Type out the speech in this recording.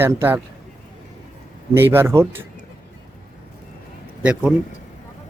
Centre neighbourhood. দেখুন।